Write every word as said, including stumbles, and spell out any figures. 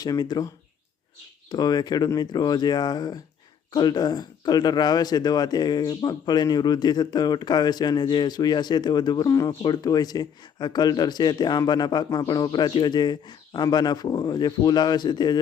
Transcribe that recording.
છે મિત્રો. તો હવે ખેડૂત મિત્રો, જે આ કલ્ટર કલ્ટર આવે છે દવા, તે મગફળીની વૃદ્ધિ થતાં અટકાવે છે અને જે સૂયા છે તે વધુ પ્રમાણમાં ફોડતું હોય છે. આ કલ્ટર છે તે આંબાના પાકમાં પણ વપરાતી હોય છે. આંબાના જે ફૂલ આવે છે તે.